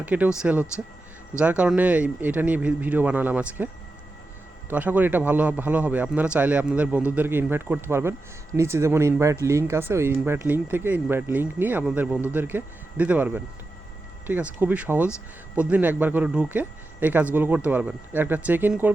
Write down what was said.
মার্কেটেও sell হচ্ছে, যার কারণে এটা নিয়ে ভিডিও বানালাম আজকে। তো আশা করি এটা ভালো ভালো হবে। আপনারা চাইলে আপনাদের বন্ধুদেরকে ইনভাইট করতে পারবেন। নিচে যেমন ইনভাইট লিঙ্ক আছে, ওই ইনভাইট লিঙ্ক থেকে ইনভাইট লিঙ্ক নিয়ে আপনাদের বন্ধুদেরকে দিতে পারবেন। ঠিক আছে, খুবই সহজ, প্রতিদিন একবার করে ঢুকে এই কাজগুলো করতে পারবেন। একটা চেক ইন করবেন।